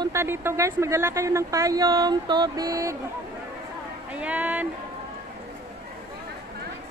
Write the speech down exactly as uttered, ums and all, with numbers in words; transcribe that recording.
Punta dito guys, magdala kayo ng payong, tubig. Ayan.